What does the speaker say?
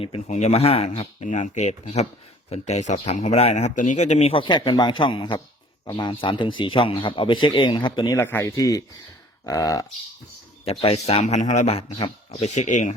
นี่เป็นของยามาฮ่านะครับ เป็นงานเกรดนะครับ สนใจสอบถามเข้ามาได้นะครับ ตัวนี้ก็จะมีข้อแคกเป็นบางช่องนะครับ ประมาณ 3-4 ช่องนะครับ เอาไปเช็คเองนะครับ ตัวนี้ราคาอยู่ที่ จัดไป 3,500 บาทนะครับ เอาไปเช็คเองนะ